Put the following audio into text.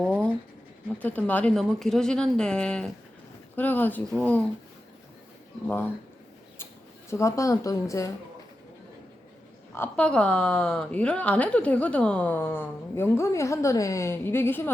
어쨌든 말이 너무 길어지는데 그래가지고 막 제가 아빠는 또 이제 아빠가 일을 안 해도 되거든. 연금이 한 달에 220만.